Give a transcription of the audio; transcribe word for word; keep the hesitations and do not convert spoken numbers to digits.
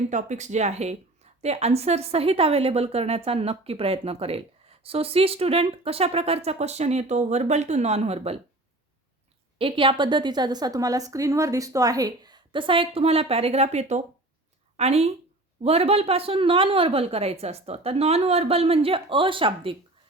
Topics जे आहे ते आन्सरसहित अवेलेबल करण्याचा नक्की प्रयत्न करेल. So C student, कशा प्रकारचा क्वेश्चन येतो verbal to non verbal? एक या पद्धतीचा, जसा तुम्हाला स्क्रीनवर दिसतो आहे तसा एक तुम्हाला पॅरेग्राफ येतो आणि व्हर्बलपासून नॉन व्हर्बल करायचं असतं. तर नॉन व्हर्बल म्हणजे अशाब्दिक.